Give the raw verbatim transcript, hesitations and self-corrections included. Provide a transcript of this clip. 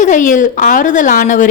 கையில் ஆறுதலானவரே.